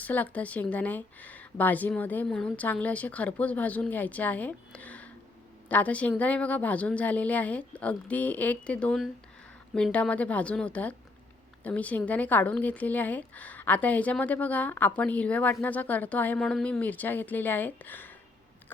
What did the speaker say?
लागतात शेंगदाणे भाजीमध्ये, म्हणून चांगले असे खरपूस भाजून घ्यायचे आहे. तर आता शेंगदाणे बघा भाजून झालेले आहेत, अगदी 1 ते 2 मिनिटामध्ये भाजून होतात. तर मी शेंगदाणे काढून घेतलेले आहेत. आता ह्याच्यामध्ये बघा आपण हिरव्या वाटणाचा करतो आहे म्हणून मी मिरच्या घेतलेल्या आहेत.